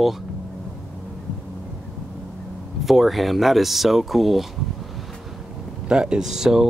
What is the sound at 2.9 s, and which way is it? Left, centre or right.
Speech, centre.